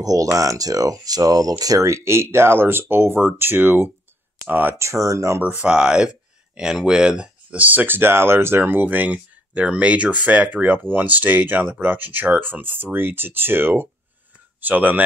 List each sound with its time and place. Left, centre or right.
0.0 s speech: right
4.7 s speech: right
5.4 s speech: centre